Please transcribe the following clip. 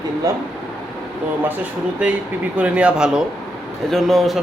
কিনলাম। তো মাসের শুরুতেই পিপি করে নেওয়া ভালো, এজন্য।